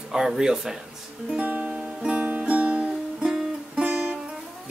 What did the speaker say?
Are real fans.